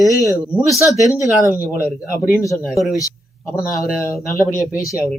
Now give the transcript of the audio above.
முழுசா தெரிஞ்சுக்காதவங்க போல இருக்கு அப்படின்னு சொன்னார். ஒரு விஷயம். அப்புறம் நான் அவரை நல்லபடியா பேசி அவரு.